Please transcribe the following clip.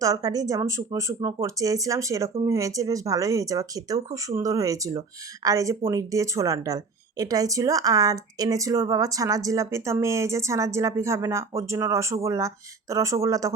তরকারি যেমন শুকনো শুকনো করতে চেয়েছিলাম সেরকমই হয়েছে, বেশ ভালোই হয়েছে, আবার খেতেও খুব সুন্দর হয়েছিল। আর এই যে পনির দিয়ে ছোলার ডাল, এটাই ছিল। আর এনেছিল ওর বাবা ছানার জিলাপি। তা মেয়ে এই যে ছানার জিলাপি খাবে না, ওর জন্য রসগোল্লা। তো রসগোল্লা তখন।